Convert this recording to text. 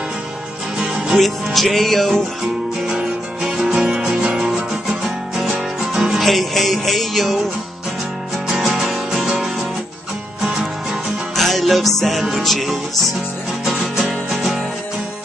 With J-O. Hey, hey, hey, yo. I love sandwiches.